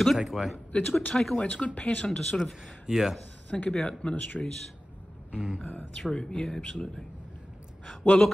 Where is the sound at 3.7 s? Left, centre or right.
Centre.